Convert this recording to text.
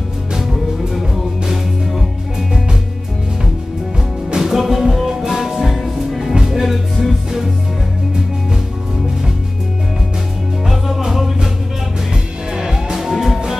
Wearing an old man's coat, a couple more patches and a 2-cent stand. How's all my homies up the balcony? Yeah. You